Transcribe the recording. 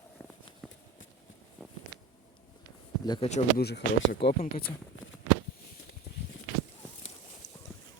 Для качок дуже хороша копанка ця.